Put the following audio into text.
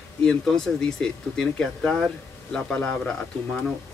Y entonces dice, tú tienes que atar la palabra a tu mano.